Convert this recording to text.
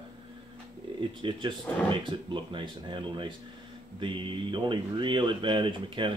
It just makes it look nice and handle nice. The only real advantage